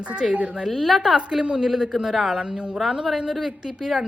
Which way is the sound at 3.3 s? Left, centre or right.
Centre.